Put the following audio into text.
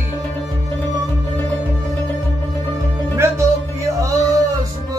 مےٚ دوٚپ یہِ ٲس۔